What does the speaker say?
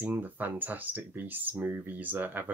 Seen the Fantastic Beasts movies ever.